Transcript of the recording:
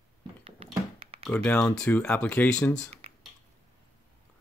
Go down to applications.